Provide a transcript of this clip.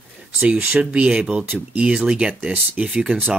So you should be able to easily get this if you can solve.